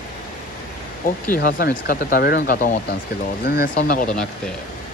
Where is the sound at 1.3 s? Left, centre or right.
Left.